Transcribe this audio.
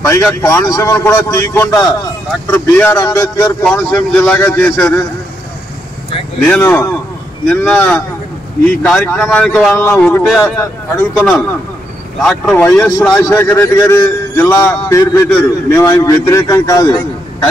పైగా కోనసీమను కూడా తీయకుండా డాక్టర్ బిఆర్ అంబేద్కర్ కోనసీమ జిల్లాగా చేశారు. నేను నిన్న ఈ కార్యక్రమానికి వలన ఒకటే అడుగుతున్నాను, డాక్టర్ వైఎస్ రాజశేఖర రెడ్డి గారి జిల్లా పేరు పెట్టారు, మేము ఆయనకు వ్యతిరేకం కాదు.